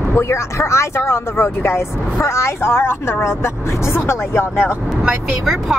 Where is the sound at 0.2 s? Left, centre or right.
Left.